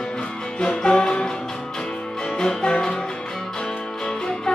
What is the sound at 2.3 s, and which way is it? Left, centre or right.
Music, centre.